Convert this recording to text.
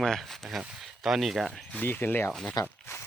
มานะครับ ตอนนี้ก็ดีขึ้นแล้วนะครับ